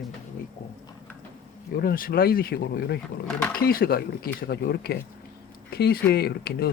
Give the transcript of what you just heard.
있고, 이런 슬라이드식으로 이런 식으로 이런 케이스가 이렇게 있어가지고 이렇게 케이스에 이렇게 넣어.